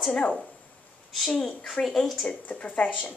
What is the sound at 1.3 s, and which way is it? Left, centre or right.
Speech, centre.